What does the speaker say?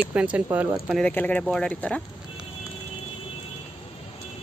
Sequence and pearl work ಬಂದಿದೆ. ಕೆಳಗಡೆ border ಈ ಥರ.